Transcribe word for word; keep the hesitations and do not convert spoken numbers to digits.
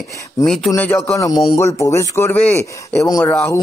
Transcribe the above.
মিথুনে যখন মঙ্গল প্রবেশ করবে এবং রাহু।